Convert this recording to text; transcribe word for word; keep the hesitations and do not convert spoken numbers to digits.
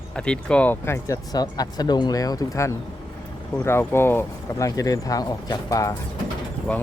อาทิตย์ก็ใกล้จะอัสดงแล้วทุกท่าน พวกเราก็กำลังจะเดินทางออกจากป่า หวัง